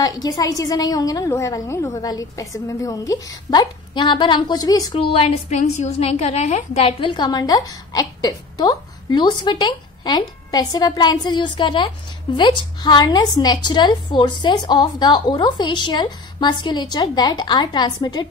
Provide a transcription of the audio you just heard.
ये सारी चीजें नहीं होंगी ना, लोहे वाली नहीं, लोहे वाली पैसिव में भी होंगी, बट यहाँ पर हम कुछ भी screw and springs use नहीं कर रहे हैं, that will come under active. तो loose fitting and passive appliances use कर रहे हैं, which harness natural forces of the orofacial musculature that are transmitted.